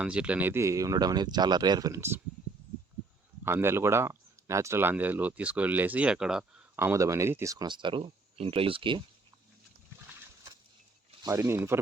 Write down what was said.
చెట్లు అనేది ఉండడం అనేది చాలా రేర్ ఫ్రెండ్స్. ఆంధ్రాలో కూడా న్యాచురల్ ఆంధ్రాలో తీసుకువెళ్ళేసి అక్కడ ఆముదం అనేది తీసుకుని వస్తారు ఇంట్లో యూస్కి. మరిన్ని.